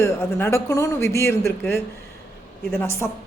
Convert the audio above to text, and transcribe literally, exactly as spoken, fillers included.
அது நடக்கணும்னு விதி இருந்திருக்கு. இதை நான் சத்.